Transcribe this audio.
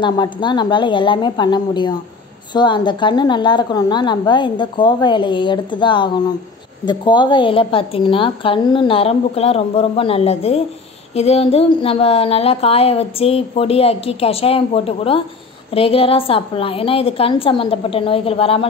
மட்டும்தான் நம்மளால் எல்லாமே பண்ண முடியும். ஸோ அந்த கண் நல்லா இருக்கணும்னா நம்ம இந்த கோவை இலையை எடுத்து தான் ஆகணும். இந்த கோவை இலை பார்த்திங்கன்னா கண் நரம்புக்கெல்லாம் ரொம்ப ரொம்ப நல்லது. இது வந்து நம்ம நல்லா காய வச்சு பொடியாக்கி கஷாயம் போட்டு கூட ரெகுலராக சாப்பிட்லாம். ஏன்னா இது கண் சம்மந்தப்பட்ட நோய்கள் வராமல்.